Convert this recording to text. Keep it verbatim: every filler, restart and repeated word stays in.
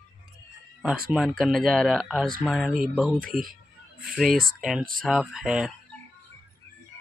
आसमान का नजारा, आसमान अभी बहुत ही फ्रेश एंड साफ है।